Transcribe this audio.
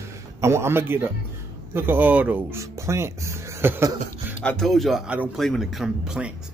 I'm gonna get up. Look at all those plants. I told y'all I don't play when it comes to plants.